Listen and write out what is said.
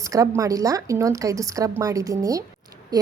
Scrub ಮಾಡಿಲ್ಲ, ಇನ್ನೊಂದು ಕೈದು scrub ಮಾಡಿದ್ದೀನಿ.